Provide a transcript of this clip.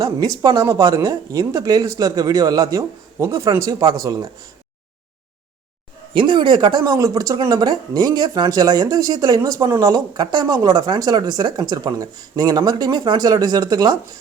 Miss பண்ணாமல் பாருங்கள். இந்த பிளேலிஸ்ட்டில் இருக்க வீடியோ எல்லாத்தையும் உங்கள் ஃப்ரெண்ட்ஸையும் பார்க்க சொல்லுங்கள். இந்த வீடியோ கட்டாயமாக உங்களுக்கு பிடிச்சிருக்குன்னு நம்புறேன். நீங்கள் ஃபினான்ஷியலாக எந்த விஷயத்தில் இன்வெஸ்ட் பண்ணணும்னாலும் கட்டாயமாக உங்களோட ஃபினான்ஷியல் அட்வைசரை கன்சிடர் பண்ணுங்கள். நீங்கள் நம்மகிட்டயுமே ஃபினான்ஷியல் அட்வைஸ் எடுத்துக்கலாம்.